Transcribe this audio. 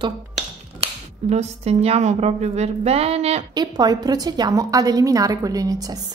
Lo stendiamo proprio per bene e poi procediamo ad eliminare quello in eccesso.